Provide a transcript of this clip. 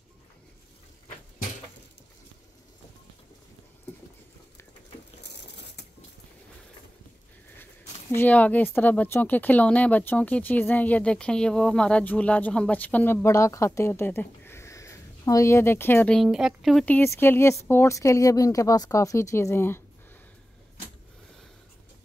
ये आगे इस तरह बच्चों के खिलौने, बच्चों की चीज़ें। ये देखें, ये वो हमारा झूला जो हम बचपन में बड़ा खाते होते थे। और ये देखें रिंग, एक्टिविटीज़ के लिए, स्पोर्ट्स के लिए भी इनके पास काफ़ी चीज़ें हैं।